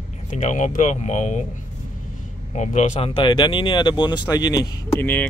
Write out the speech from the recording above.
Tinggal ngobrol, mau ngobrol santai. Dan ini ada bonus lagi nih. Ini